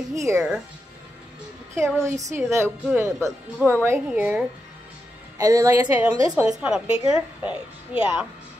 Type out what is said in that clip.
Here. You can't really see it that good, but one right here. And then, like I said, on this one, it's kind of bigger, but yeah.